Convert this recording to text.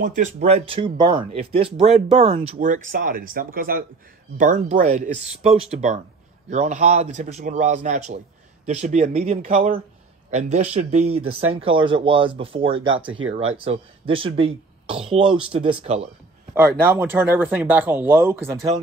Want this bread to burn. If this bread burns, we're excited. It's not because I burn bread, it's supposed to burn. You're on high, the temperature's going to rise naturally. This should be a medium color, and this should be the same color as it was before it got to here, right? So this should be close to this color. All right, now I'm going to turn everything back on low because I'm telling